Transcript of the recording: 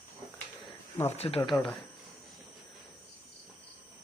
നിറച്ചിട്ടോ അവിടെ.